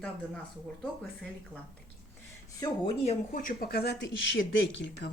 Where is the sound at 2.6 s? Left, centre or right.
Centre.